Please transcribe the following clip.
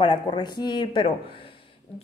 Para corregir, pero.